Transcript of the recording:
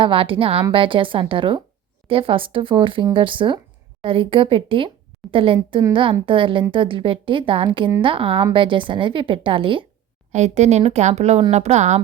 వాటిని arm batches అంటారు. అయితే ఫస్ట్ 4 ఫింగర్స్ సరిగ్గా పెట్టి ఎంత లెంత్ ఉందో అంత లెంత్ వదిలిపెట్టి దాని కింద ఆర్మ్ బ్యాచెస్ అనేవి పెట్టాలి. అయితే నేను క్యాంపులో ఉన్నప్పుడు ఆర్మ్